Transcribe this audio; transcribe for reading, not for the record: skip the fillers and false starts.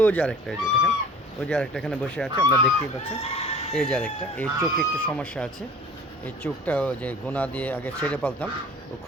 ওই যে আরেকটা, এই যে দেখেন, ওই যে আরেকটা এখানে বসে আছে, আপনারা দেখতেই পাচ্ছেন। এই যে আরেকটা, এই চোখে একটু সমস্যা আছে, এই চোখটা ওই যে গোনা দিয়ে আগে ছেড়ে পালতাম, ও।